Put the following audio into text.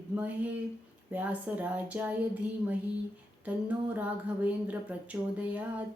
विद्महे व्यासराजाय धीमहि तन्नो राघवेंद्र प्रचोदयात्.